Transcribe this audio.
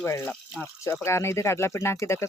വെള്ളം നിറച്ചു. അപ്പോൾ കാരണം ഇത് കടലപ്പിണ്ണാക്ക് ഇതൊക്കെ.